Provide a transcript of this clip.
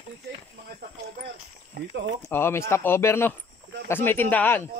Mga stopover. Dito oh. Oo, may stop over, no. Tapos may tindahan.